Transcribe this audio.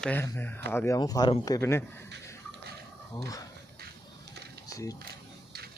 पे मैं आ गया हूँ फार्म पे अपने।